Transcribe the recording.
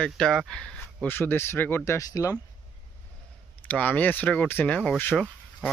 একটা ওষুধ স্প্রে করতে আসছিলাম। তো আমি স্প্রে করছি না অবশ্য।